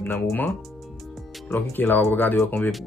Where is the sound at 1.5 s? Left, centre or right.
Left.